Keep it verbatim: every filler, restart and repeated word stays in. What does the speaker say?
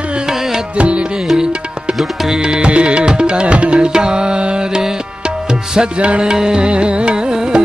दिलड़ी लुटी तैं यार सजण।